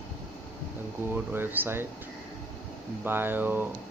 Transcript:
A good website. Bio.